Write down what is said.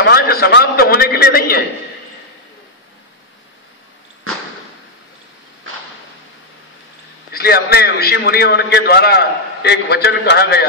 समाज समाप्त होने के लिए नहीं है। इसलिए अपने ऋषि मुनियों के द्वारा एक वचन कहा गया।